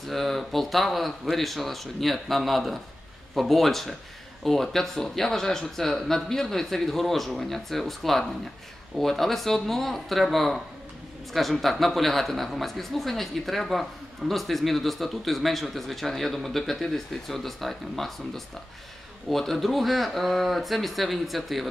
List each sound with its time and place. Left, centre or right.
0.0 s speech: centre